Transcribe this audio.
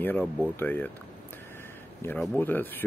Не работает. Не работает. Все.